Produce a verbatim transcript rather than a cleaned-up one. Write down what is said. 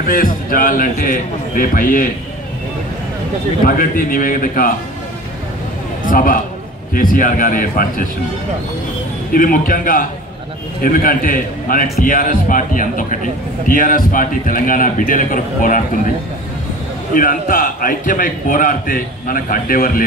చేయాలంటే రేపు అయ్యే ప్రగతి నివేదిక సభ కేసీఆర్ గారు ఏర్పాటు చేసింది. ఇది ముఖ్యంగా ఎందుకంటే మన TRS party అంతొకటి, TRS party Telangana బిడ్డల కొరకు పోరాడుతుంది. ఇదంతా ఐక్యమై పోరాడితే మనకు అడ్డెవరు లేరు.